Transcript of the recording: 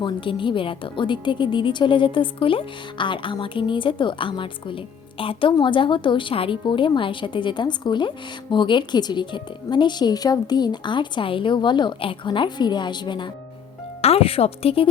বোনকে নিয়ে বেরাতো। ওদিক থেকে দিদি চলে যেত স্কুলে আর আমাকে নিয়ে যেত আমার স্কুলে। এত মজা হতো, শাড়ি পরে মায়ের সাথে যেতাম স্কুলে ভোগের খিচুড়ি খেতে। মানে সেই সব দিন আর চাইলেও বলো এখন আর ফিরে আসবে না। আর সব থেকে।